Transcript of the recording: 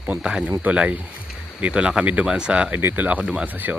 Puntahan yung tulay. Dito lang ako dumaan sa shore.